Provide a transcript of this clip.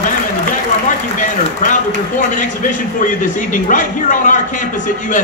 Alabama and the Jaguar Marching Band are proud to perform an exhibition for you this evening right here on our campus at